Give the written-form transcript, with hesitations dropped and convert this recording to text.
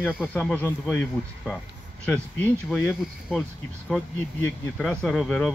Jako samorząd województwa. Przez 5 województw Polski Wschodniej biegnie trasa rowerowa.